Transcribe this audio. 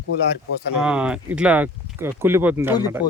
కూలారిపోతాను. ఇట్లా కుళ్ళిపోతుంది అన్నమాట.